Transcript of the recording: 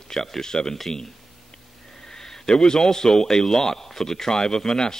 Chapter 17. There was also a lot for the tribe of Manasseh.